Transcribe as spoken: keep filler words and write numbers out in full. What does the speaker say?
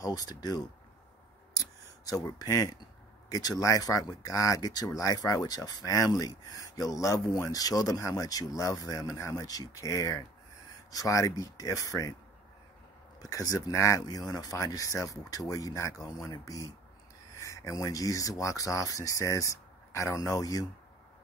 Supposed to do. So repent. Get your life right with God. Get your life right with your family, your loved ones. Show them how much you love them and how much you care. Try to be different. Because if not, you're gonna find yourself to where you're not gonna wanna be. And when Jesus walks off and says, I don't know you,